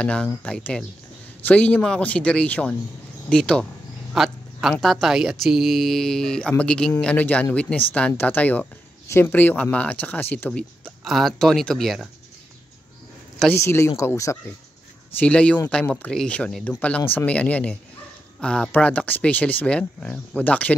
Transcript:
Ng title. So yun yung mga consideration dito. At ang tatay at si ang magiging ano diyan, witness stand, tatayo, siyempre yung ama at saka si Tony Tuviera. Kasi sila yung kausap eh. Sila yung time of creation eh. Doon pa lang sa may ano yan eh. Product specialist ba yan? Production.